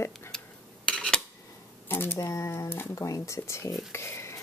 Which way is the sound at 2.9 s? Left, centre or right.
Left.